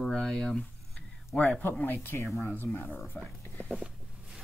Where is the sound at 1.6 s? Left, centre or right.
Left.